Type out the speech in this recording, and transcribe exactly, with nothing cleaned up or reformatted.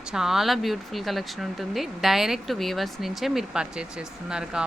చాలా beautiful collection ఉంటుంది. Direct weavers నుంచే మీరు పర్చేస్ చేస్తున్నారు కాబట్టి.